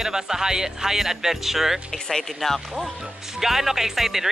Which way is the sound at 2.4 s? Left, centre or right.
Centre.